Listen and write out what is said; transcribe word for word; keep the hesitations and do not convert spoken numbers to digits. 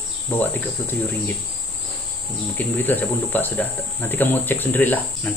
Bawa tiga puluh tujuh ringgit. Mungkin begitu, saya pun lupa sudah. Nanti kamu cek sendirilah. Nanti.